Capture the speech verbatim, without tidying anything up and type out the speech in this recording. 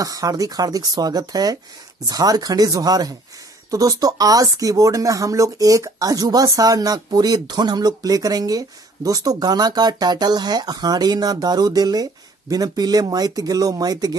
हार्दिक हार्दिक स्वागत है, झारखंडी जोहार है। तो दोस्तों आज कीबोर्ड में हम लोग एक अजूबा सा नागपुरी धुन हम लोग प्ले करेंगे। दोस्तों गाना का टाइटल है हाड़ी ना दारू देले बिन पीले माइत गेलो माइत।